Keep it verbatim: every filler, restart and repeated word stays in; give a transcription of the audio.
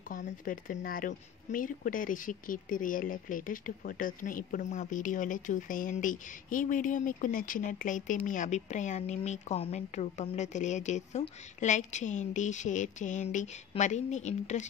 Comments పెడుతున్నారు. మీరు కూడా రిషి కీర్తి real life latest ఫొటోస్ను ఇప్పుడు మా వీడియోలో చూసేయండి. ఈ వీడియో మీకు నచ్చినట్లయితే మీ అభిప్రాయాన్ని మీ కామెంట్ రూపంలో తెలియజేస్తూ లైక్ చేయండి, షేర్ చేయండి. మరిన్ని ఇంట్రెస్ట్.